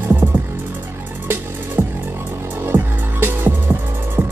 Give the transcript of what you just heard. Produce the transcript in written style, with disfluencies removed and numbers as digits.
(no speech)